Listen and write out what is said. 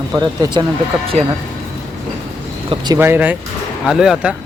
परत त्याच्यानंतर कपची येणार. कपची बाहेर आहे. आलो आहे आता.